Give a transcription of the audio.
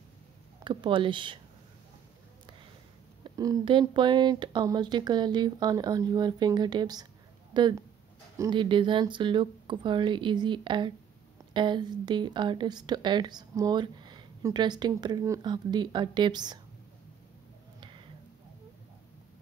Polish. Then point a multicolor leaf on your fingertips. The designs look fairly easy as the artist adds more interesting pattern of the tips.